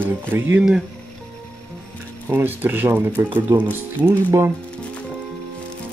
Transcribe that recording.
України. Ось Державна прикордонна служба.